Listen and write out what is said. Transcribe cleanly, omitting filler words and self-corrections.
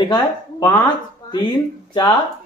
लिखा है 5 3 4।